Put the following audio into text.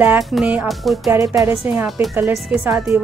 Black में आपको प्यारे प्यारे से यहाँ पे कलर्स के साथ ये।